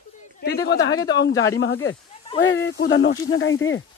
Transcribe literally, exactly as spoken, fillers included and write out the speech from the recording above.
त्यति कता खाके त्यो अङ झाडीमा खाके। ओए कोदा नोटिस न काहीँ थिए।